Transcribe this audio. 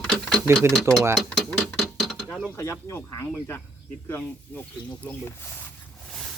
ดึงขึ้นตรงๆว่ะ จะลงขยับโยกหางมึงจะติดเครื่องโยกขึ้นโยกลงมึง